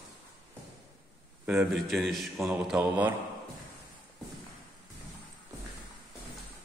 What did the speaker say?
Belə bir geniş qonaq otağı var.